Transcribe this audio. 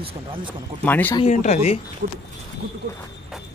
మనిషా ఏంట్రా అది?